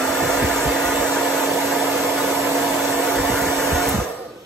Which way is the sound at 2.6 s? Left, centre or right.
Centre.